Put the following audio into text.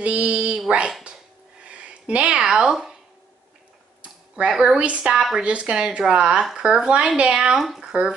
The right. Now, right where we stop, we're just going to draw curved line down, curved